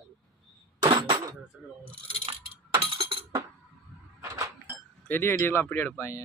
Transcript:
பெரிய அடியெல்லாம் அப்படியே எடுப்பாங்க.